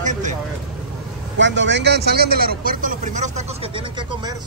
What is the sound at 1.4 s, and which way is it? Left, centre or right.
A man's voice, right.